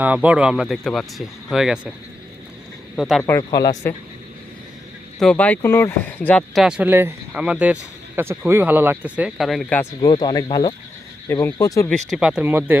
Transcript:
বড় আমরা দেখতে পাচ্ছি হয়ে গেছে। তো তারপরে ফল আছে। তো বাইকুনুর জাতটা আসলে আমাদের কাছে খুবই ভালো লাগতেছে, কারণ গাছ গ্রোথ অনেক ভালো এবং প্রচুর বৃষ্টিপাতের মধ্যে।